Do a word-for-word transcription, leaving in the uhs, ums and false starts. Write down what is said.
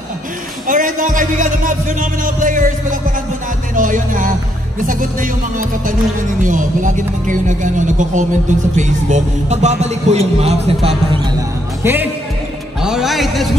Alright, mga kaibigan, the Mavs Phenomenal Players, palakpakan po natin. O, ayun ha. Nasagot na yung mga katanungan ninyo. Palagi naman kayo nag, ano, nagko-comment dun sa Facebook. Pagbabalik po yung Mavs, nagpapahinga lang. Okay? Alright, let's